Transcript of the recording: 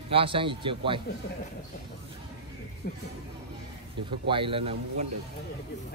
Đó, sáng gì chưa quay thì phải quay lên là muốn quánh được.